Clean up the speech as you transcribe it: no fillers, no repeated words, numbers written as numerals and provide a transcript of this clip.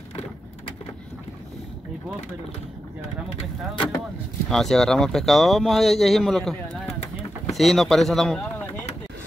Ey, vos, pero si agarramos pescado, ¿qué onda? Ah, si agarramos pescado, vamos allá, ya dijimos, loco. Sí, no, para eso andamos.